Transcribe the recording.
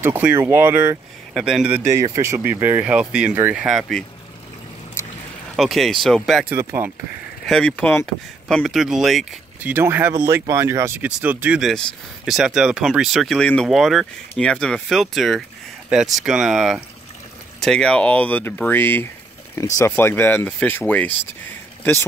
Clear water. At the end of the day, your fish will be very healthy and very happy. Okay, so back to the pump. Heavy pump, pump it through the lake. If you don't have a lake behind your house, you could still do this. You just have to have the pump recirculating the water, and you have to have a filter that's gonna take out all the debris and stuff like that and the fish waste. This